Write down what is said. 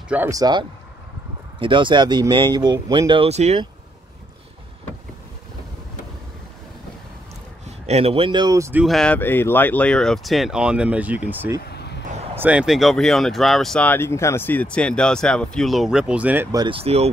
Driver's side, it does have the manual windows here. And the windows do have a light layer of tint on them, as you can see. Same thing over here on the driver's side. You can kind of see the tint does have a few little ripples in it, but it still